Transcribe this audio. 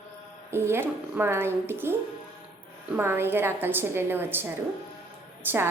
ఈ ఇయర్ మా ఇంటికి మామయ్య గారు అక్కల చెల్లెళ్ళు వచ్చారు. చాలా.